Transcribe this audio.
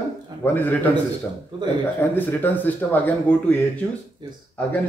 One is return system. And this return system again go to AHUs. Yes. Again.